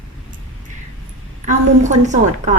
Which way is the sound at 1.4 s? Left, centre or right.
Right.